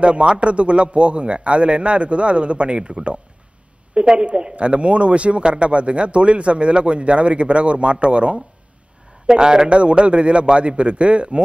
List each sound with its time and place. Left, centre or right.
0.0 s a man's voice: right
9.3 s a man's voice: centre